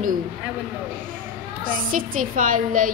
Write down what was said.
Avenue. 65.